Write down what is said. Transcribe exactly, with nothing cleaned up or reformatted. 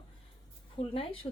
ফুল নাই।